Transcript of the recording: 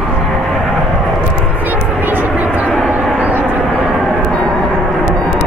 Information.